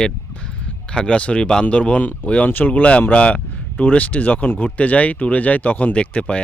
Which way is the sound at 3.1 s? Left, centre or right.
Left.